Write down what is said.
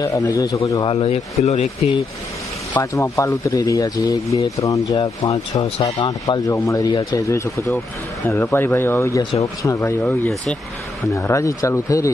અને જોઈ શકો છો, હાલ એક પિલર 1થી 5માં પાલ ઉતરી રહ્યા છે. 1, 2, 3, 4, 5, 6, 7, 8 પાલ જોવા મળી રહ્યા છે. જોઈ શકો છો, વેપારી ભાઈઓ આવી ગયા છે, ઓપ્શનલ ભાઈઓ આવી ગયા છે અને હરાજી ચાલુ થઈ રહી.